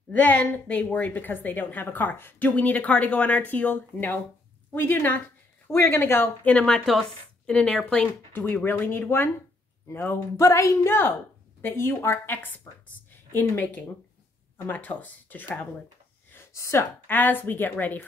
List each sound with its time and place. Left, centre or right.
0.2 s a woman's voice: left
5.7 s speech: left
6.6 s a woman's voice: centre
8.3 s speech: left
13.1 s a sound: left
14.7 s a woman's voice: left
16.5 s speech: left
17.1 s a woman's voice: left